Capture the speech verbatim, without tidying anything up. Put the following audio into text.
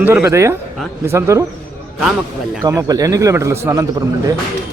సొంతూరు పెద్దయ్య? మీ సొంతూరు? కామక్పల్లి. కమ్మపల్లి. ఎన్ని కిలోమీటర్లు వస్తుంది అనంతపురం నుండి?